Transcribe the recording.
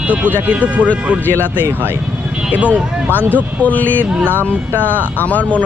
পূজা কিন্তু ফরিদপুর জেলাতেই হয় এবং বান্ধবপল্লীর নামটা আমার মনে